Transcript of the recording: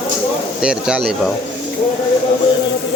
1340 ભાવ.